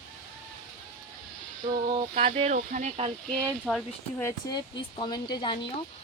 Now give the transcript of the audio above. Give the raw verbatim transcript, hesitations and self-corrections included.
তো কাদের ওখানে কালকে ঝড় বৃষ্টি হয়েছে প্লিজ কমেন্টে জানিও।